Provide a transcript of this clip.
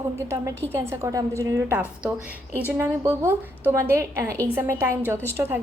তখন কিন্তু আমরা ঠিক অ্যান্সার করাটা আমাদের জন্য একটু টাফ। তো এই জন্য আমি বলবো তোমাদের এক্সামের টাইম যথেষ্ট থাকবে।